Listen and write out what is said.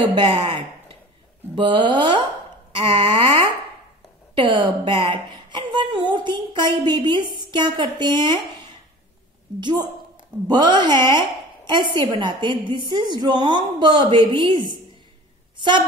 Bat. B A T, bat. And one more thing, कई babies क्या करते हैं, जो ब है ऐसे बनाते हैं। This is wrong ब बेबीज। सब।